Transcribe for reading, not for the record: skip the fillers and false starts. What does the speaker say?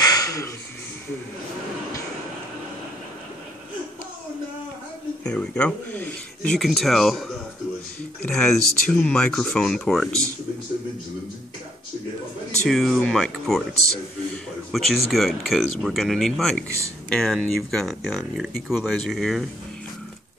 There we go. As you can tell, it has two microphone ports, two mic ports, which is good because we're going to need mics. And you've got your equalizer here.